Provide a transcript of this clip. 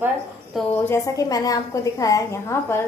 तो जैसा कि मैंने आपको दिखाया यहाँ पर।